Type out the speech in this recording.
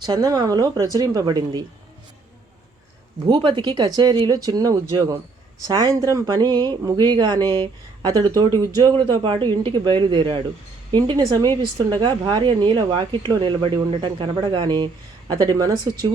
చందమామలో ప్రచురింపబడింది. భూపతికి కచేరీలో చిన్న ఉద్యోగం. సాయంత్రం పని ముగియగానే అతడు తోటి ఉద్యోగులతో పాటు ఇంటికి బయలుదేరాడు. ఇంటిని సమీపిస్తుండగా భార్య నీల వాకిట్లో నిలబడి ఉండటం కనబడగానే అతడి మనస్సు.